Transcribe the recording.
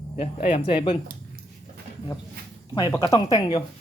เดี๋ยวไอ้ยำใส่เบิ้ง นะครับ ไม่ปากกระต้องแต่งอยู่